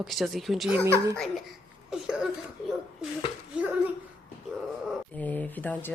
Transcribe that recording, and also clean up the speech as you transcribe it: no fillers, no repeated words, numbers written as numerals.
Bakacağız ilk önce yemeğini. Fidancı.